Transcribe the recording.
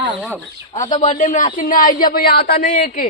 આ તો બર્થડે નાચીને ના આવી ગયા, પછી આવતા નહીં એકે.